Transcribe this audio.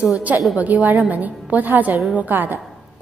ꯆꯠꯂꯨꯕꯒꯤ ꯋꯥꯔꯝꯃꯅꯤ, ꯄꯣꯊꯥꯖꯔꯨꯔꯣ ꯀꯥꯗ꯫